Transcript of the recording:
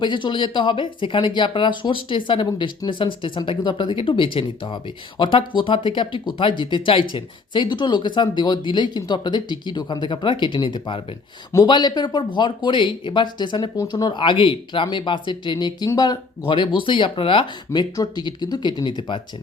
পেজে চলে যেতে হবে। সেখানে গিয়ে আপনারা সোর্স স্টেশন এবং ডেস্টিনেশন স্টেশনটা কিন্তু আপনাদেরকে একটু বেছে নিতে হবে, অর্থাৎ কোথা থেকে আপনি কোথায় যেতে চাইছেন সেই দুটো লোকেশান দিলেই কিন্তু আপনাদের টিকিট ওখান থেকে আপনারা কেটে নিতে পারবেন। মোবাইল অ্যাপের উপর ভর করেই এবার স্টেশনে পৌঁছানোর আগেই ট্রামে, বাসে, ট্রেনে কিংবা ঘরে বসেই আপনারা মেট্রোর টিকিট কিন্তু কেটে নিতে পারছেন।